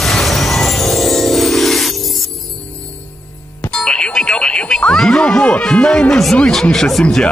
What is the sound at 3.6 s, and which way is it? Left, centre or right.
Music, centre.